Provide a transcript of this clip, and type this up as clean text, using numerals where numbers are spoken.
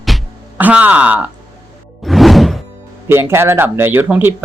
ห้า เพียงแค่ระดับเหนือยุทธห้องที่